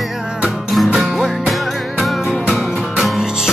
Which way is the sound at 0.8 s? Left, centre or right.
Centre.